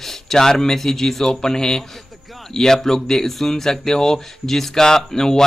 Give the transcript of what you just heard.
4 messages open है, ये आप लोग सुन सकते हो, जिसका।